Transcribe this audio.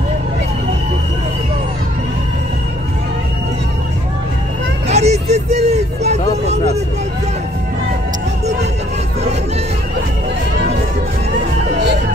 To potrafię.